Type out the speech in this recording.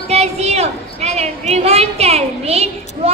The zero. Now everyone tell me.